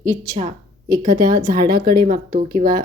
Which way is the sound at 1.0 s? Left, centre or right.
Right.